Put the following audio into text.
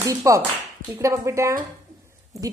दीपक, इकडे बघ बेटा.